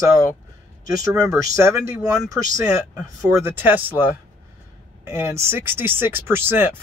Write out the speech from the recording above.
So just remember, 71% for the Tesla and 66%